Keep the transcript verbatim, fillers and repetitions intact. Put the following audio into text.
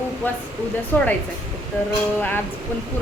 उपवास उद्या सोडायचा आहे. तर आज पण.